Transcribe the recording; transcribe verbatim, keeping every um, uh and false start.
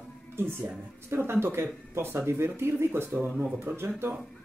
insieme. Spero tanto che possa divertirvi questo nuovo progetto.